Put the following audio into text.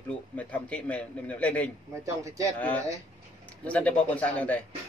blŭ, mơi thậm chí mơi lên hình. Mơi čŏng thì chết. Snăn drei ƀuh ƀuôn sang ayŏng adei.